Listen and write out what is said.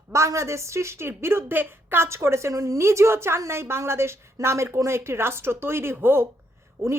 বাংলাদেশ সৃষ্টির বিরুদ্ধে কাজ করেছেন। উনি নিজেও চান নাই বাংলাদেশ নামের কোনো একটি রাষ্ট্র তৈরি হোক। উনি